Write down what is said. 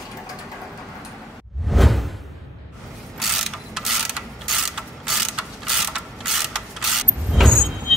(no speech)